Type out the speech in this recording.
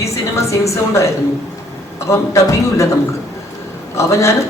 ഈ cinema zinc sound ആയിരുന്നു. അപ്പം ഡബിങ്ങും ഇല്ല നമുക്ക്. അപ്പം ഞാൻ